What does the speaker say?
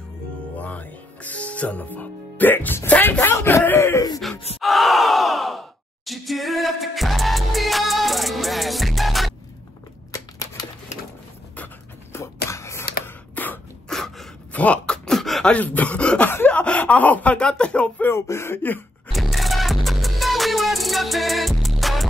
You lying son of a bitch. Tank, help me! Oh! You didn't have to cut me off. Fuck. I hope I got that on film. Yeah.